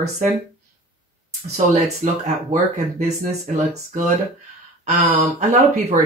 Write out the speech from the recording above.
Person. So let's look at work and business. It looks good. A lot of people are